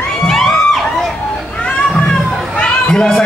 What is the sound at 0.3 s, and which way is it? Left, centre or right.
Music, centre.